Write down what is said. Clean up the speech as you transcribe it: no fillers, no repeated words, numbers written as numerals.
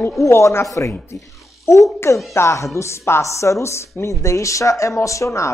O O na frente. O cantar dos pássaros me deixa emocionado.